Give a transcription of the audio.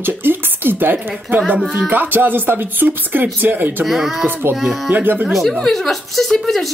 X-Kitek, prawda, Mufinka? Trzeba zostawić subskrypcję. Ej, czemu ja mam tylko spodnie? Jak ja wyglądam? Właśnie mówię, że masz wcześniej powiedzieć,